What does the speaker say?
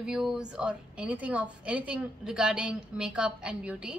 Reviews or anything regarding makeup and beauty.